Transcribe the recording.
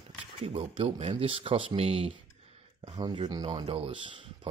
It's pretty well built, man. This cost me $109 plus